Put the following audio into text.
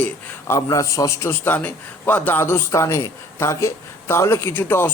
আপনার ষষ্ঠ স্থানে বা দ্বাদশ স্থানে থাকে, তাহলে কিছুটা।